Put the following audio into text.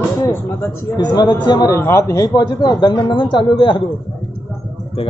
किस्मत अच्छी है। किस्मत अच्छी है हमारे, हाथ यहीं पहुंचे तो दन दन दन चालू हो गया आगो।